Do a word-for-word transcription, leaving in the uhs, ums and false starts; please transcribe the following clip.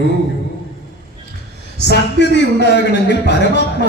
സദ്ഗതി ഉണ്ടാകണമെങ്കിൽ പരമാത്മാ.